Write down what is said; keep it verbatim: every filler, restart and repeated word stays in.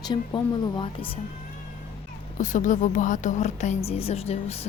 Чим помилуватися. Особливо багато гортензій завжди у